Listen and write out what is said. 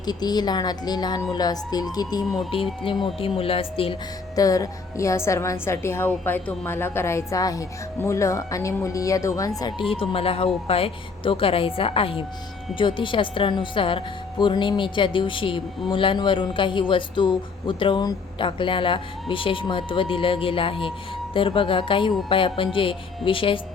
कितीही लहानातली लहान मुलं असतील, कितीही मोठीतली मोठी मुलं असतील, तर या सर्वांसाठी हा उपाय तुम्हाला करायचा आहे. मुलं आणि मुली या दोघांसाठीही तुम्हाला हा उपाय तो करायचा आहे. ज्योतिषशास्त्रानुसार पौर्णिमेच्या दिवशी मुलांवरून काही वस्तू उतरवून टाकण्याला विशेष महत्त्व दिलं गेलं आहे. तर बघा, काही उपाय आपण जे विशेष.